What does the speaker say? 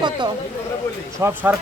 কত? সব।